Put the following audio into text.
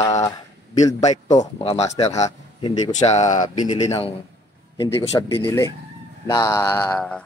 Build bike to, mga master, ha. Hindi ko siya binili na.